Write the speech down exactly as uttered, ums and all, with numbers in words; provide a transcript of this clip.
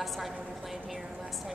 Last time you'll be playing here, last time.